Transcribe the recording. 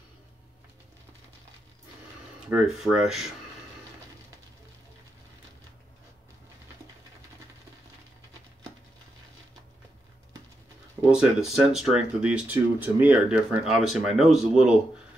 Very fresh. I will say the scent strength of these two to me are different. Obviously my nose is a little